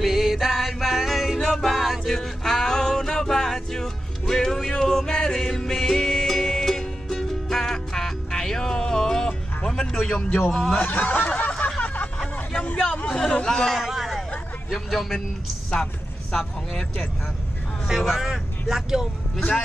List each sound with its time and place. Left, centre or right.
0.0 s music: centre
2.1 s music: centre
10.1 s a man's voice: left
11.8 s a sound: left
12.6 s hubbub: left
13.5 s a man's voice: centre
13.7 s a sound: centre
14.7 s speech: centre
15.7 s a sound: centre
17.8 s speech: centre